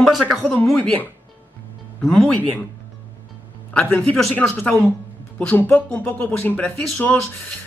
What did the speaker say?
Un Barça que ha jugado muy bien. Muy bien. Al principio sí que nos costaba un poco pues imprecisos.